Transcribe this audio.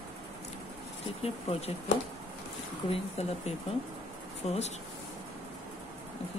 Take your project book, green color paper first. Okay.